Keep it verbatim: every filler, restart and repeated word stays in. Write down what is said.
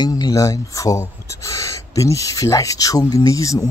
Englein fort. Bin ich vielleicht schon genesen?